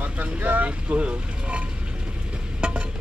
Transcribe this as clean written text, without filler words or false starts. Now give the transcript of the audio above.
Makan enggak? Tikus tu.